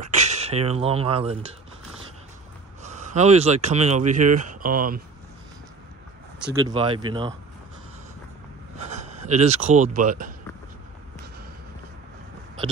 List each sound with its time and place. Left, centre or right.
0.1 s speech: centre
2.8 s speech: centre
6.4 s speech: centre
8.8 s speech: centre